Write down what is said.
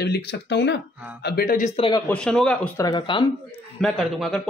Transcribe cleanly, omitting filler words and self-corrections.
लिख सकता हूँ ना। हाँ। अब बेटा जिस तरह का क्वेश्चन होगा उस तरह का काम मैं कर दूंगा। अगर।